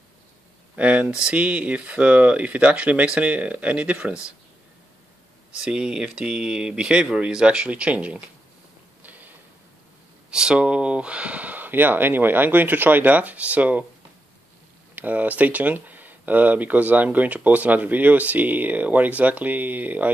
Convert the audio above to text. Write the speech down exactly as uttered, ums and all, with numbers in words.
and see if, uh, if it actually makes any, any difference. See if the behavior is actually changing. So yeah, anyway, I'm going to try that, so uh, stay tuned, uh, because I'm going to post another video, see what exactly I